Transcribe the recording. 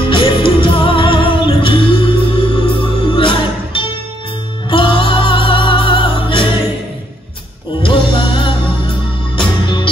If you wanna do right all day, oh my.